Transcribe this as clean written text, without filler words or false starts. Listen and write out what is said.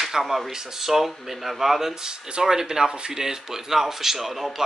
Check out my recent song, Midnight Violence. It's already been out for a few days, but it's now officially on all